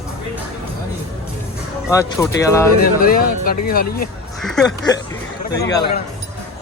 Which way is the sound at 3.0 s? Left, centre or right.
Left.